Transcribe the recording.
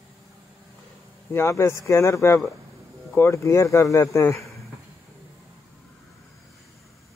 यहाँ पे स्कैनर पे अब कोड क्लियर कर लेते हैं।